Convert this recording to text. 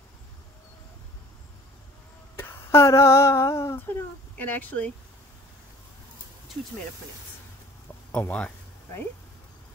Ta-da! Ta-da! And actually, 2 tomato plants. Oh my. Right?